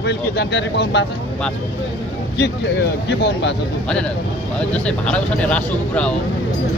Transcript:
तपाईँले के जानकारी पाउनु भएको छ? के पाउनु भएको छ? होइन, जस्तै भाडाको छ नि, रासोको कुरा हो।